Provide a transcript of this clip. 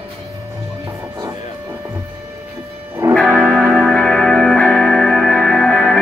(no speech)